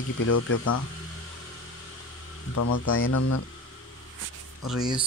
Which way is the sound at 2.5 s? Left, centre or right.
Left.